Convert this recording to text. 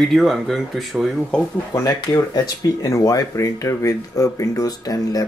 Video I'm going to show you how to connect your HP Envy printer with a Windows 10 laptop.